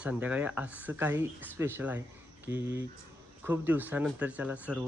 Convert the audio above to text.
संध्याकाळी असं काही स्पेशल आहे की खूप दिवसानंतर त्याला सर्व.